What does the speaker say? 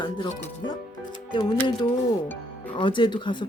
만들었거든요. 근데 오늘도 어제도 가서.